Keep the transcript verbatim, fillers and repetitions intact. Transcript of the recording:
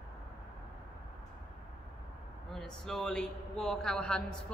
We're gonna slowly walk our hands forward.